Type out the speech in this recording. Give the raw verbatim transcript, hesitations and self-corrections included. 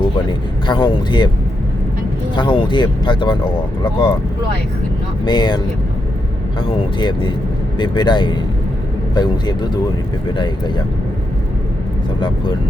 บัดนี้ค่าห้องกรุงเทพ มันแพง ค่าห้องกรุงเทพภาคตะวันออก แล้วก็ ลอยขึ้นเนาะ แม่น กรุงเทพเนาะ ค่าห้องกรุงเทพนี่เป็นไปได้ ไปกรุงเทพดูๆนี่เป็นไปได้ก็อยากสำหรับเพิ่น